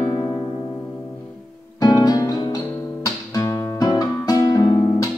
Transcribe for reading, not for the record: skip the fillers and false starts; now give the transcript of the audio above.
(no speech)